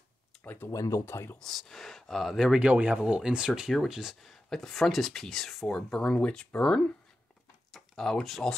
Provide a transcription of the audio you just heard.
Like the Wendell titles. There we go. We have a little insert here, which is like the frontispiece for Burn Witch Burn, which is also